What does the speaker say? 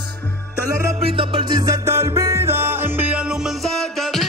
Te lo repito por si se te olvida. Envíale un mensaje que